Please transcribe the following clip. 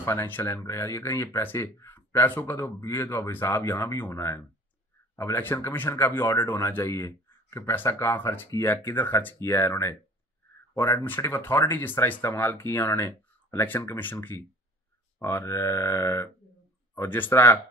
Financial. ये कहीं ये पैसों का तो ये तो अब हिसाब यहाँ भी होना है। अब इलेक्शन कमीशन का भी ऑडिट होना चाहिए कि पैसा कहाँ खर्च किया है, किधर खर्च किया है उन्होंने, और एडमिनिस्ट्रेटिव अथॉरिटी जिस तरह इस्तेमाल की है उन्होंने इलेक्शन कमीशन की, और जिस तरह।